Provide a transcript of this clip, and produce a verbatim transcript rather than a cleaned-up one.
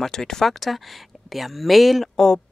Rheumatoid factor, they are male or.